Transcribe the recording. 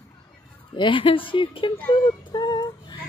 Yes, you can do that.